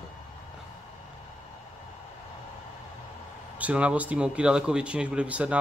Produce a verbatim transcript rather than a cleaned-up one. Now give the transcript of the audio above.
Přilnavost té mouky daleko větší, než bude výsledná.